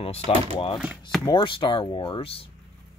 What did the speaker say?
Stopwatch. Some more Star Wars.